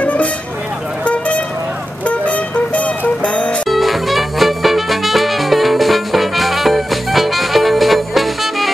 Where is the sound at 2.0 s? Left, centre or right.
Left.